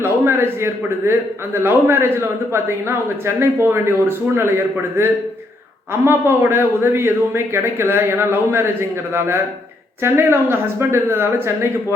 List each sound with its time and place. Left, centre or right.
0.0 s a man's voice: right